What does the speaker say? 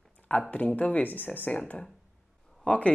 a 30 vezes 60. Ok,